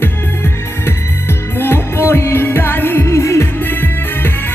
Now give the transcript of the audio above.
못 버린다니.